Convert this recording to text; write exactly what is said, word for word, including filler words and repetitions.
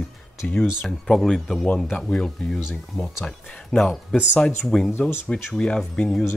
to use and probably the one that we'll be using more time. Now, besides Windows, which we have been using